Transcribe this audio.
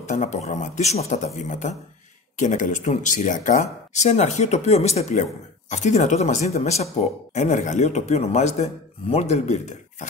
Να προγραμματίσουμε αυτά τα βήματα και να εκτελεστούν σειριακά σε ένα αρχείο το οποίο εμείς θα επιλέγουμε. Αυτή η δυνατότητα μας δίνεται μέσα από ένα εργαλείο το οποίο ονομάζεται Model Builder. Θα